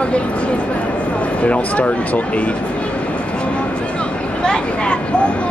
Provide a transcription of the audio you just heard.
They don't start until 8.